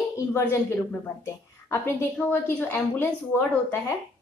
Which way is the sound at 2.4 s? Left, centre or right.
Left.